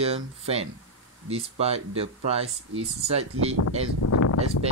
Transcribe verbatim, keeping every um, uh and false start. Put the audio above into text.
Fan, despite the price is slightly expensive.